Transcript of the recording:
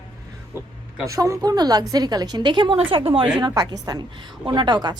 কাজ করা। সম্পূর্ণ লাক্সারি কালেকশন, দেখে মনে হচ্ছে একদম অরিজিনাল পাকিস্তানি। ওনাটাও কাজ।